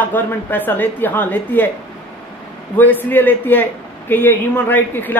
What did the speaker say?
Government पैसा लेती है? हाँ लेती है। वो इसलिए लेती है कि ये ह्यूमन राइट के खिलाफ।